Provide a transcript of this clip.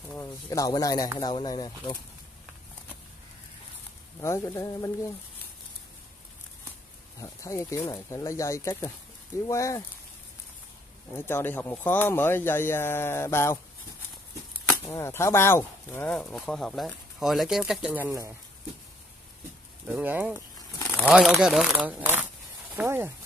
Cái đầu bên này nè, cái đầu bên này nè, luôn. Rồi cái đó bên kia. Thấy cái kiểu này phải lấy dây cắt rồi, yếu quá. Để cho đi học một khóa mở dây bao. Tháo bao. Đó, một khóa học đấy. Thôi lấy kéo cắt cho nhanh nè. Được ngắn. Rồi ok, được được. Nói à.